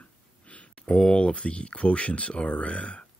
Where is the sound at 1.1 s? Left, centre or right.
Left.